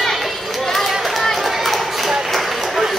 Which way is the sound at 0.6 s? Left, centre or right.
Centre.